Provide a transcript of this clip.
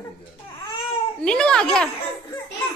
नीनू आ गया।